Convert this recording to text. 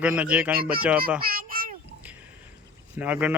આગળના જે કાંઈ બચ્ચા હતા ને આગળના.